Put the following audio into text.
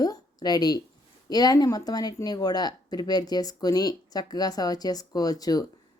Ready. ఇలానే మొత్తం అన్నిటినీ కూడా ప్రిపేర్ చేసుకుని చక్కగా సర్వ్ చేసుకోవచ్చు.